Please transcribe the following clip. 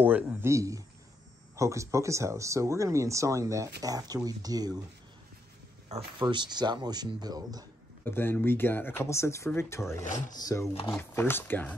For the Hocus Pocus house. So we're going to be installing that after we do our first stop motion build. But then we got a couple sets for Victoria. So we first got